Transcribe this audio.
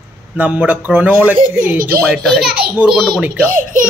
നമ്മുടെ ക്രൊണോളജിക്കൽ ഏജുമായിട്ട് ഹരിച്ച് 100 കൊണ്ട് ഗുണിക്കുക.